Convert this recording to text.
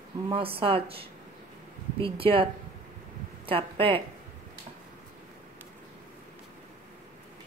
Massage, pijat, capek.